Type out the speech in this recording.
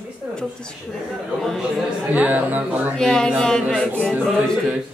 Çok teşekkür ederim. Yeğenler falan da Yeğenler ilgilendiler hepsi tek tek.